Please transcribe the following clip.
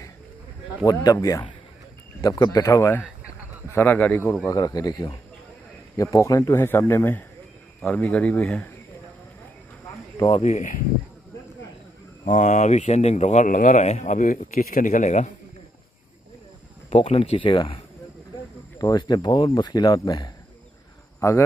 वो दब गया, दब के बैठा हुआ है। सारा गाड़ी को रुका कर रखे। देखिए ये पोकलेन तो है सामने में, आर्मी गाड़ी भी है। तो अभी हाँ अभी चेन लिंक लगा रहा है, अभी खींच के निकलेगा, पोकलेन खींचेगा। तो इसलिए बहुत मुश्किलात में है। अगर।